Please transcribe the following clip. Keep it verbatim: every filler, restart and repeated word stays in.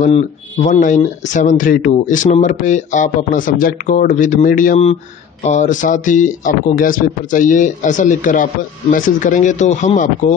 One nine seven three two. इस number पे आप अपना subject code with medium और साथ ही आपको गैस पेपर चाहिए ऐसा लिखकर आप मैसेज करेंगे तो हम आपको।